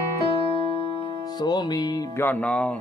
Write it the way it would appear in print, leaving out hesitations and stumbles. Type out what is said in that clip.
ဆိုမီပြောနော။